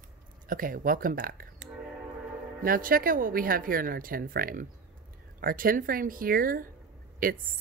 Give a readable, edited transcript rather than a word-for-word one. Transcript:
Okay, welcome back. Now check out what we have here in our 10 frame. Our 10 frame here, it's